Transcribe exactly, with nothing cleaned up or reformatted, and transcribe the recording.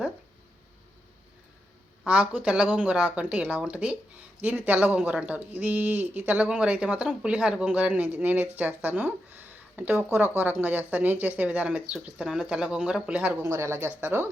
ఆకు తెల్ల గోంగూర ఆకు అంటే ఇలా ఉంటుంది. దీన్ని తెల్ల గోంగూర అంటారు. ఇది ఈ తెల్ల గోంగూర అయితే మాత్రం పులిహోర గోంగూర అని నేను నేనైతే చేస్తాను. అంటే ఒక్కొక్క ఒక్కో రకంగా చేస్తాను. నేను చేసే విధానం అయితే చూపిస్తున్నాను. తెల్ల గోంగూర, పులిహోర గోంగూర ఎలా చేస్తారో.